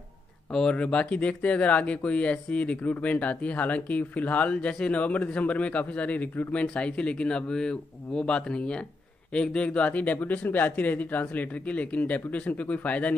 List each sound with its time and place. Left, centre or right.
0.5 s speech: centre